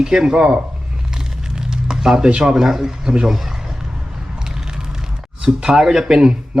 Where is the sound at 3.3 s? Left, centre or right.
Centre.